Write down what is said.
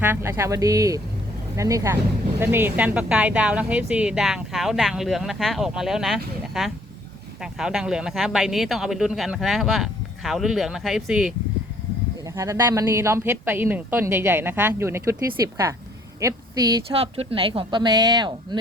คะราชาวดี นั่นนี่ค่ะเสน่ห์จันทร์ประกายดาวนะคะ FC ด่างขาวด่างเหลืองนะคะ ออกมาแล้วนะนี่นะคะ ด่างขาวด่างเหลืองนะคะ ใบนี้ต้องเอาไปลุ้นกันนะคะว่าขาวหรือเหลืองนะคะ FC นี่นะคะแล้วได้มณีล้อมเพชรไปอีกหนึ่งต้นใหญ่ๆนะคะ อยู่ในชุดที่10ค่ะ FC ชอบชุดไหนของป้าแมว